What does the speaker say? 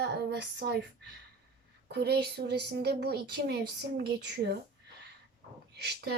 ve sayf. Kureyş suresinde bu iki mevsim geçiyor. İşte.